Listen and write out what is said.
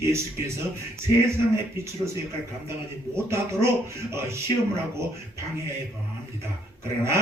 예수께서 세상의 빛으로서 역할을 감당하지 못하도록 시험을 하고 방해합니다. 그러나